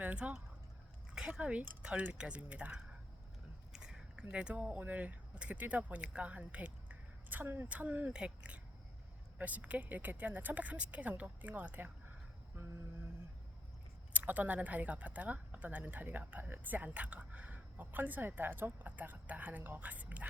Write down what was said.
면서 쾌감이 덜 느껴집니다. 근데도 오늘 어떻게 뛰다 보니까 한 100, 1000, 1100 몇십 개 이렇게 뛰었나, 1130개 정도 뛴 것 같아요. 어떤 날은 다리가 아팠다가 어떤 날은 다리가 아프지 않다가 컨디션에 따라 좀 왔다 갔다 하는 것 같습니다.